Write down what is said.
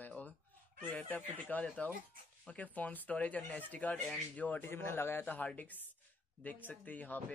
और तो यहाँ पे आपको दिखा देता हूँ। Okay, phone storage and SD card and जो OTG मैंने लगाया था हार्ड डिस्क देख सकते हैं यहाँ पे।